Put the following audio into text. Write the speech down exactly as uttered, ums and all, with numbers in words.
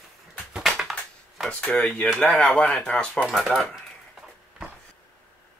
Parce qu'il y a de l'air à avoir un transformateur.